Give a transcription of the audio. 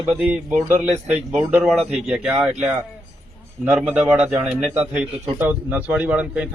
બધી બોર્ડરલેસ થઈ, બોર્ડર વાળા થઈ ગયા કે આ એટલે આ નર્મદા વાળા જાણે એમને ત્યાં થઈ તો છોટા નસવાડી વાળાને કઈ.